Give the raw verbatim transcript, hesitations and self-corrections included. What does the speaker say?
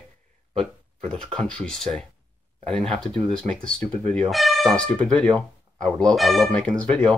But for the country's sake, I didn't have to do this, make this stupid video. It's not a stupid video. I would love, I love making this video.